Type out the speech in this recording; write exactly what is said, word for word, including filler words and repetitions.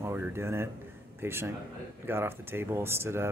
While we were doing it, patient got off the table, stood up.